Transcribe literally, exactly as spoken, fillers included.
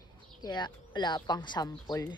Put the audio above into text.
Kaya wala pang sample.